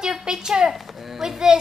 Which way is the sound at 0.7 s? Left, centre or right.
Centre.